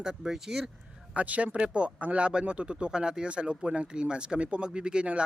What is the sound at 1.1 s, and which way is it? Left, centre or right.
Speech, right.